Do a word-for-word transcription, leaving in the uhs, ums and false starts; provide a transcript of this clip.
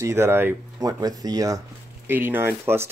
See that I went with the uh, eighty-nine plus.